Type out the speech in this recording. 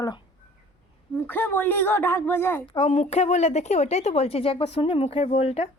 মুখে বলি গো ঢাক বাজাই। ও মুখে বলে দেখি, ওইটাই তো বলছি যে একবার শুনি মুখের বোলটা।